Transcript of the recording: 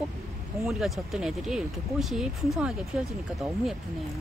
봉우리가 졌던 애들이 이렇게 꽃이 풍성하게 피어주니까 너무 예쁘네요.